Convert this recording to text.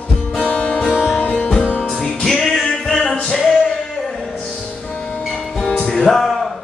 To be given a chance, to be loved.